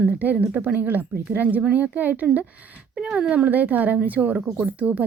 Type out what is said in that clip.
വന്നിട്ടായിരുന്നു കേട്ടോ പണികൾ. അപ്പോഴേക്കും ഒരു 5 മണിയൊക്കെ ആയിട്ടുണ്ട്. പിന്നെ വന്ന് നമ്മളിതേ താറാവിന് ചോറൊക്കെ കൊടുത്തു.